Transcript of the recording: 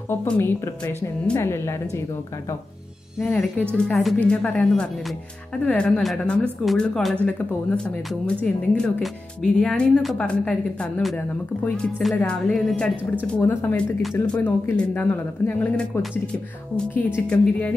ഒപ്പം ഈ പ്രിപ്പറേഷൻ എന്തായാലും എല്ലാവരും ചെയ്ത് നോക്കാം കേട്ടോ. ഞാൻ ഇടയ്ക്ക് വെച്ചൊരു കാര്യം പിന്നെ പറയാമെന്ന് പറഞ്ഞില്ലേ, അത് വേറെ ഒന്നുമല്ല കേട്ടോ. നമ്മൾ സ്കൂളിലും കോളേജിലൊക്കെ പോകുന്ന സമയത്ത് ഉമ്മച്ചി എന്തെങ്കിലുമൊക്കെ ബിരിയാണി എന്നൊക്കെ പറഞ്ഞിട്ടായിരിക്കും തന്നു വിടുക. നമുക്ക് പോയി കിച്ചണിൽ രാവിലെ എഴുന്നേറ്റ് അടിച്ചു പിടിച്ച് പോകുന്ന സമയത്ത് കിച്ചണിൽ പോയി നോക്കില്ല എന്താണെന്നുള്ളത്. അപ്പം ഞങ്ങളിങ്ങനെ കൊച്ചിരിക്കും, ഓക്കെ ചിക്കൻ ബിരിയാണി.